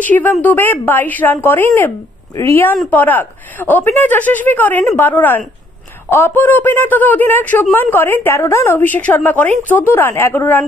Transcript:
Shivam Dubey, 22 run করেন রিয়ান পরাগ। Opener যশস্বী করেন 12 রান। অপর ওপেনার তথা অধিনায়ক শুভমান করেন 13 রান, অভিষেক শর্মা করেন 14 রান, 11 রান।